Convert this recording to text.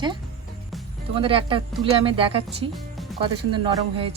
তোমাদের একটা তুলে আমি দেখাচ্ছি কত সুন্দর নরম হয়েছে।